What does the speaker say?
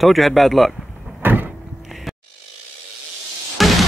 Told you I had bad luck.